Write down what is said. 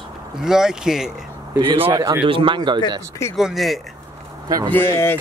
Like it. He had it under his mango desk. Pig on it. Peppa Yeah.